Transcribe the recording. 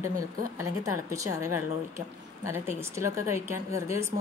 Milk അല്ലെങ്കിൽ തിളപ്പിച്ചാറിയ വെള്ളം ഒഴിക്കാം. നല്ല ടേസ്റ്റിലൊക്കെ കഴിക്കാൻ വെറുതെ ഒരു.